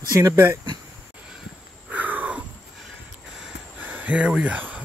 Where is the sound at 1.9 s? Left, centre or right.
Right.